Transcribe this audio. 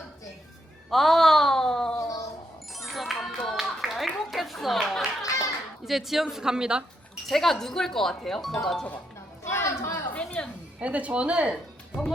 아, 진짜 감동. 진짜 행복했어. 이제 지연스 갑니다. 제가 누굴 것 같아요? 그거 맞춰봐. 근데 저는.